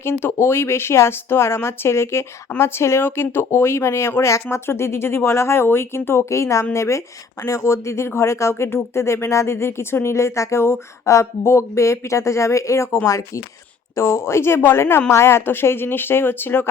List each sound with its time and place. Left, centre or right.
0.0 s speech: left
13.9 s speech: left